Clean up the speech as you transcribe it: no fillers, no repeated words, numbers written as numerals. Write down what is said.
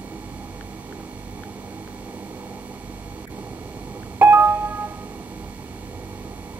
(no speech)